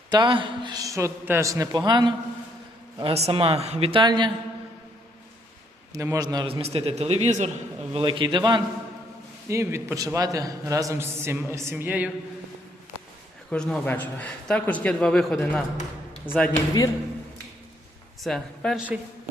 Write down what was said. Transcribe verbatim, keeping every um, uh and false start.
Та, що теж непогано, е, сама вітальня, де можна розмістити телевізор, великий диван і відпочивати разом з сім- сім'єю кожного вечора. Також є два виходи на задній двір. Це перший.